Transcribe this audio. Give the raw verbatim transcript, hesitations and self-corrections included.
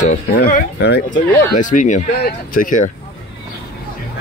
So, yeah. All right. All right. I'll take a look. Nice meeting you. Take care.